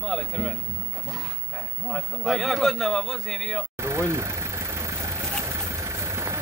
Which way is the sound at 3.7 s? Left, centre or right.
Right.